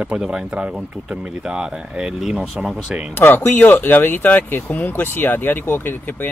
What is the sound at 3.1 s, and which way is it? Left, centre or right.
Speech, left.